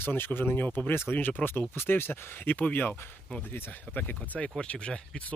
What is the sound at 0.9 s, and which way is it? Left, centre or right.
Speech, left.